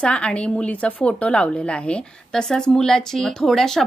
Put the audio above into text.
आणि मुलीचा फोटो लावलेला आहे. तसंच मुलाची थोड्या.